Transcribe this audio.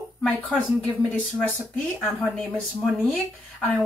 My cousin gave me this recipe and her name is Monique, and I